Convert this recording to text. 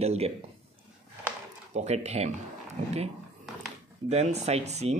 Middle gap, pocket hem. Okay, then side seam.